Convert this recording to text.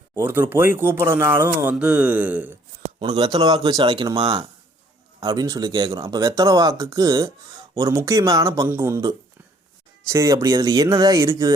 ஒருத்தர் போய் கூப்பிட்றதுனாலும் வந்து உனக்கு வெத்தலை வாக்கு வச்சு அழைக்கணுமா அப்படின்னு சொல்லி கேட்குறோம். அப்போ வெத்தலை வாக்குக்கு ஒரு முக்கியமான பங்கு உண்டு. சரி, அப்படி அதில் என்னதான் இருக்குது?